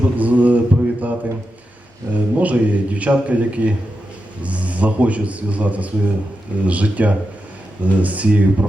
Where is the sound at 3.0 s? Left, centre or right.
Centre.